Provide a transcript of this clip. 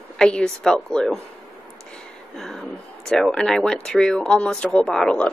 I use felt glue. And I went through almost a whole bottle of